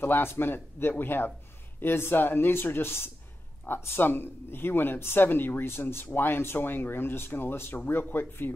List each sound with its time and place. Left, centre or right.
0.0 s speech: left